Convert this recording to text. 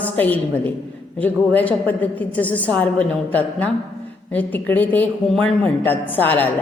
स्टाईलमध्ये, म्हणजे गोव्याच्या पद्धतीत जसं सार बनवतात ना, म्हणजे तिकडे ते हुमण म्हणतात साराला.